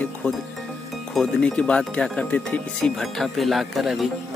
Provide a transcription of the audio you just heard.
खोदने के बाद क्या करते थे, इसी भट्ठा पे लाकर अभी।